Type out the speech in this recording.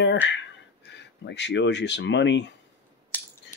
Like she owes you some money.